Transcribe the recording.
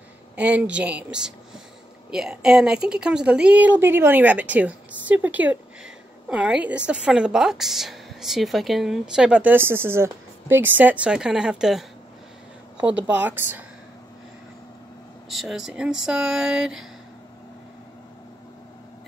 and James. Yeah, and I think it comes with a little bitty bunny rabbit too. Super cute. Alright, this is the front of the box. See if I can... Sorry about this. This is a big set, so I kind of have to hold the box. Shows the inside.